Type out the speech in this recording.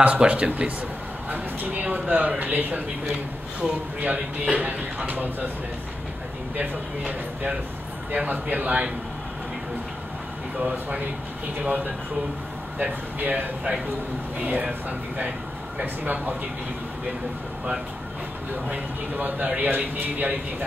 Last question, please. I'm just thinking about the relation between truth, reality, and unconsciousness. I think there must be a line in between, because when you think about the truth, that should be try to be something kind maximum objectivity to be the truth. But when you think about the reality, reality.